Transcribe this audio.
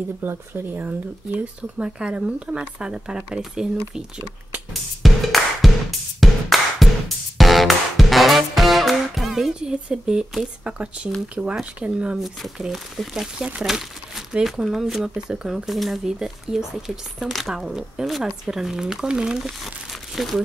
Do blog Floreando, e eu estou com uma cara muito amassada para aparecer no vídeo. Eu acabei de receber esse pacotinho que eu acho que é do meu amigo secreto, porque aqui atrás veio com o nome de uma pessoa que eu nunca vi na vida e eu sei que é de São Paulo. Eu não tava esperando nenhuma encomenda, chegou.